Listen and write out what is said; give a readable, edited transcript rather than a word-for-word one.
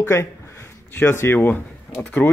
Сейчас я его открою.